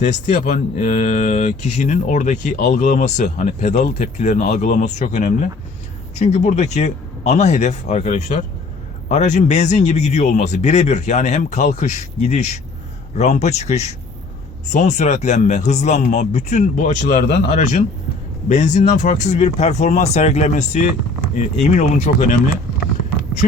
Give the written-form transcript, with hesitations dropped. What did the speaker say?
Testi yapan kişinin oradaki algılaması, hani pedal tepkilerini algılaması çok önemli. Çünkü buradaki ana hedef arkadaşlar, aracın benzin gibi gidiyor olması birebir. Yani hem kalkış, gidiş, rampa çıkış, son süratlenme, hızlanma, bütün bu açılardan aracın benzinden farksız bir performans sergilemesi emin olun çok önemli.